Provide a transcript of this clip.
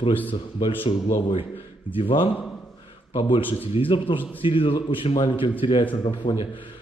Просится большой угловой диван, побольше телевизор, потому что телевизор очень маленький, он теряется на этом фоне.